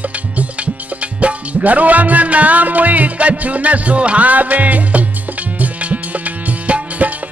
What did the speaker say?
घर अंगना मोई कछु न सुहावे।